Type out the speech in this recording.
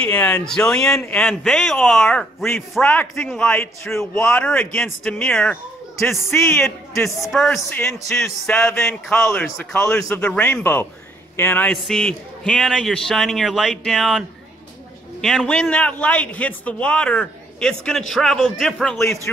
And Jillian, and they are refracting light through water against a mirror to see it disperse into 7 colors, the colors of the rainbow. And I see, Hannah, you're shining your light down. And when that light hits the water, it's going to travel differently through.